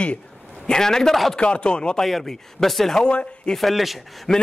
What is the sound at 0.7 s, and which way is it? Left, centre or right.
Speech, centre.